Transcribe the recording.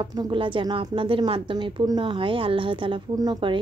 স্বপ্নগুলা যেন আপনাদের মাধ্যমে পূর্ণ হয়, আল্লাহ তাআলা পূর্ণ করে।